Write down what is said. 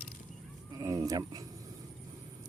ครับ